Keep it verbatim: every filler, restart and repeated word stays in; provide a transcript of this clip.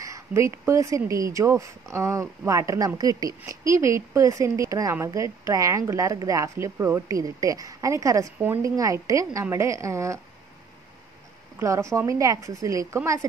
Weight percentage of water നമുക്ക് കിട്ടി. ഈ വെയിറ്റ് പെർസെൻറ്റേജ് നമുക്ക് ട്രയാങ്കുലർ ഗ്രാഫിൽ പ്ലോട്ട് ചെയ്തിട്ട് അതിന് കറസ്പോണ്ടിങ് ആയിട്ട് നമ്മുടെ ക്ലോറോഫോമിന്റെ ആക്സിസിലേക്കും.